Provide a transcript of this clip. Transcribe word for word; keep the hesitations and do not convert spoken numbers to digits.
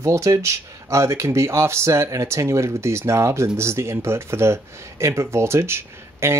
Voltage uh, that can be offset and attenuated with these knobs, and this is the input for the input voltage.